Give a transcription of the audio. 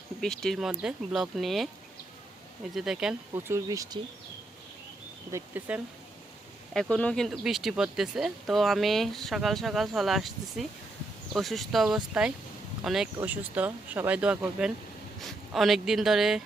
বৃষ্টির মধ্যে ব্লগ নিয়ে। এই যে দেখেন প্রচুর বৃষ্টি দেখতেছেন, এখনও কিন্তু বৃষ্টি পড়তেছে। তো আমি সকাল সকাল চলে আসতেছি অসুস্থ অবস্থায়, অনেক অসুস্থ, সবাই দোয়া করবেন। অনেক দিন ধরে।